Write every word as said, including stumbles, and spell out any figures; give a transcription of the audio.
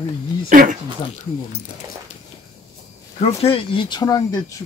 이 센티미터 이상 큰 겁니다. 그렇게 이 천왕대추.